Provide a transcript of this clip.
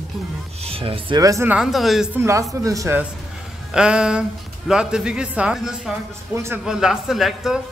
Scheiße, ja, weil es ein anderer ist, darum lassen wir den Scheiß. Leute, wie gesagt, das Sprung lasst ein Like da.